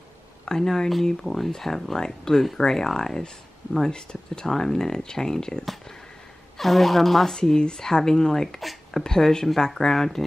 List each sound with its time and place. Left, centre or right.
0.5 s speech: centre
6.6 s speech: centre
7.3 s speech: left
8.5 s a sound: centre
9.0 s speech: left